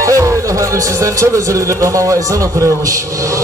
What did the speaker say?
Evet efendim, sizden çok özür dilerim ama ezan okunuyormuş.